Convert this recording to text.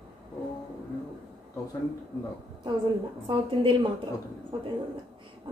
ഒരു 1000 ഉണ്ടാവും. 1000 സൗത്ത് ഇന്ത്യയിൽ മാത്രം. സൗത്ത് ഇന്ത്യയിൽ.